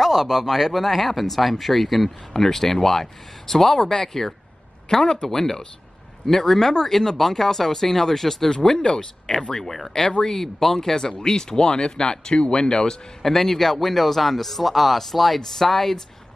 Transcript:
Above my head when that happens. I'm sure you can understand why. So while we're back here, count up the windows. Now, remember in the bunkhouse I was saying how there's windows everywhere. Every bunk has at least one, if not two windows. And then you've got windows on the slide sides.